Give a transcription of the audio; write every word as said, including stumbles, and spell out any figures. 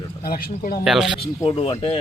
Election కూడా election code అంటే.